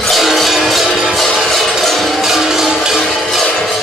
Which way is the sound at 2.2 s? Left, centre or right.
Centre.